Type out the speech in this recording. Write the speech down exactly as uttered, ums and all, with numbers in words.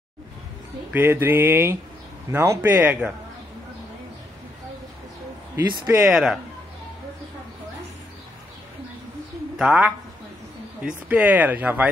Pedrinho, não pega. Espera. Tá? Espera, já vai.